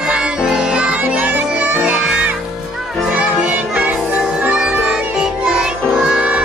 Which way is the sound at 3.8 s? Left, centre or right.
Centre.